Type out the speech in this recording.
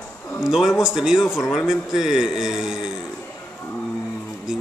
No hemos tenido formalmente